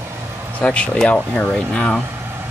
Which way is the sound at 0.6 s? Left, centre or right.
Centre.